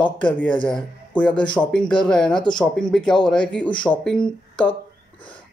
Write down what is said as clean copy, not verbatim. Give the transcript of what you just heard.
Lock कर दिया जाए। कोई अगर शॉपिंग कर रहा है ना, तो शॉपिंग पे क्या हो रहा है कि उस शॉपिंग का।